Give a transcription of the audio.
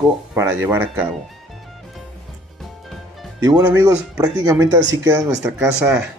Para llevar a cabo. Y bueno amigos, prácticamente así queda nuestra casa.